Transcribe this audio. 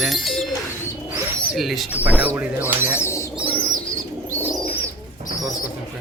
ಇಲ್ಲಿಷ್ಟು ಪಟಗಳಿದೆ ಒಳಗೆ, ತೋರಿಸ್ಕೊಡ್ತೀನಿ.